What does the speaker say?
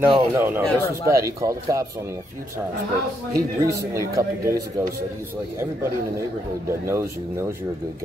No. This was bad. He called the cops on me a few times, but he recently, a couple days ago, said, he's like, everybody in the neighborhood that knows you knows you're a good guy.